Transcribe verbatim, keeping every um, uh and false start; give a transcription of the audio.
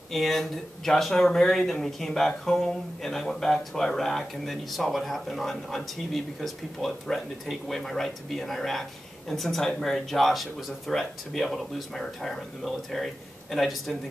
And Josh and I were married, and we came back home, and I went back to Iraq, and then you saw what happened on, on T V because people had threatened to take away my right to be in Iraq. And since I had married Josh, it was a threat to be able to lose my retirement in the military, and I just didn't think